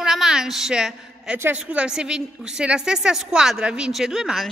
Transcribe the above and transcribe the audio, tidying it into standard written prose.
Una manche, cioè scusa, se la stessa squadra vince due manche,